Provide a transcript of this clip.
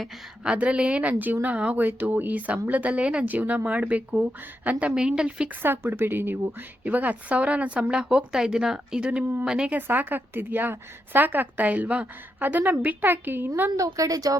ಅದರಲ್ಲೇ ನನ್ನ ಜೀವನ ಆಗೋಯ್ತು, ಈ ಸಂಬಳದಲ್ಲೇ ನನ್ನ ಜೀವನ ಮಾಡಬೇಕು ಅಂತ ಮೈಂಡಲ್ಲಿ ಫಿಕ್ಸ್ ಆಗಿಬಿಡ್ಬೇಡಿ ನೀವು. ಇವಾಗ 10,000 ನನ್ನ ಸಂಬಳ ಹೋಗ್ತಾ ಇದ್ದೀನ, ಇದು ನಿಮ್ಮ ಮನೆಗೆ ಸಾಕಾಗ್ತಿದೆಯಾ, ಸಾಕಾಗ್ತಾ ಇಲ್ವಾ? ಅದನ್ನು ಬಿಟ್ಟಾಕಿ ಇನ್ನೊಂದು ಕಡೆ ಜಾಬ್.